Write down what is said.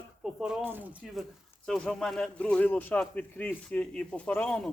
По фараону, це вже в мене другий лошак від Крісті і по фараону.